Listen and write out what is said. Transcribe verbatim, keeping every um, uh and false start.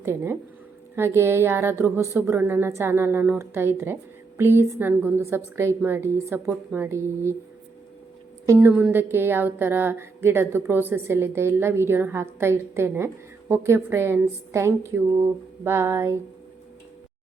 ಹಾಗೆ ಯಾರಾದರೂ ಹೊಸೊಬ್ಬರು ನನ್ನ ಚಾನಲ್ನ ನೋಡ್ತಾ ಇದ್ದರೆ ಪ್ಲೀಸ್ ನನಗೊಂದು ಸಬ್ಸ್ಕ್ರೈಬ್ ಮಾಡಿ, ಸಪೋರ್ಟ್ ಮಾಡಿ. ಇನ್ನು ಮುಂದಕ್ಕೆ ಯಾವ ಥರ ಗಿಡದ್ದು ಪ್ರೋಸೆಸ್ ಎಲ್ಲಿದೆ ಎಲ್ಲ ವೀಡಿಯೋನ ಹಾಕ್ತಾ ಇರ್ತೇನೆ. Okay friends, thank you, bye.